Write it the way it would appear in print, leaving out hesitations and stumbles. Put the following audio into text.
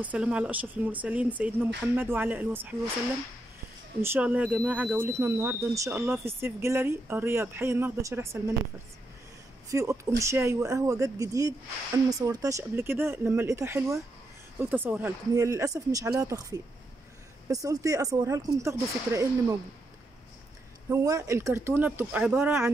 والسلام على أشرف المرسلين سيدنا محمد وعلى آله وصحبه وسلم. إن شاء الله يا جماعة جولتنا النهاردة إن شاء الله في السيف جاليري الرياض، حي النهضة، شارع سلمان الفارسي. في أطقم شاي وقهوة جت جديد، أنا ما صورتهاش قبل كده، لما لقيتها حلوة قلت أصورها لكم. هي للأسف مش عليها تخفيض، بس قلت إيه أصورها لكم تاخدوا فكرة إيه اللي موجود. هو الكرتونة بتبقى عبارة عن